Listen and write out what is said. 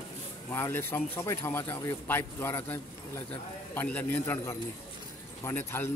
उहाँहरूले सबै ठाउँमा चाहिँ अब यो पाइपद्वारा चाहिँ यसलाई चाहिँ पानीलाई नियन्त्रण गर्ने भन्ने थाल्नु।